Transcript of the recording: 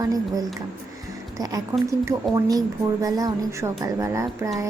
অনেক welcome. তো এখন কিন্তু অনেক ভোরবেলা, অনেক সকালবেলা, প্রায়।